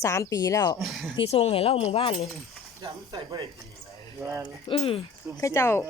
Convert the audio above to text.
3 ปีแล้ว ที่ส่งให้เราหมู่บ้านนี่ ยามใส่บ่ได้ปีนะ แม่น เขาเจ้า